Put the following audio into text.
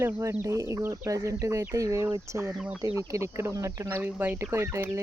ఇవ్వండి. ఇగో ప్రజెంట్గా అయితే ఇవే వచ్చాయి అనమాట. ఇవి ఇక్కడ ఉన్నట్టున్నవి, బయటకు ఎటు వెళ్ళి.